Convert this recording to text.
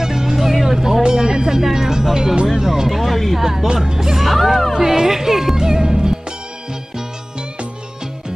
Del Mundo Unido de Costa Rica, en Santa Ana. Qué bueno. Soy doctor. Sí.